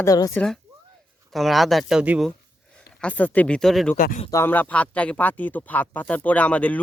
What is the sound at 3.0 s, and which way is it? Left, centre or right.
Speech, left.